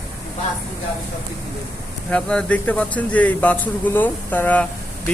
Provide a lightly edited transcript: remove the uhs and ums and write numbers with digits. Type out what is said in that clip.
হ্যাঁ, আপনারা দেখতে পাচ্ছেন যে এই বাছুরগুলো তারা।